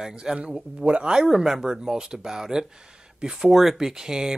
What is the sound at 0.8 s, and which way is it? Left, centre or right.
Speech, right.